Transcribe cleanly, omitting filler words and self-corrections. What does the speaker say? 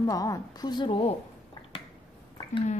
한번 붓으로.